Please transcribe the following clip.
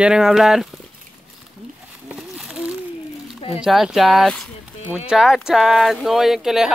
¿Quieren hablar? Muchachas, muchachas, no oyen que les